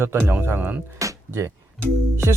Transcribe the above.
보셨던 영상은 이제.